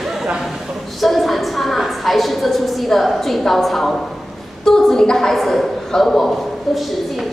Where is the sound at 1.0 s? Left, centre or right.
Centre.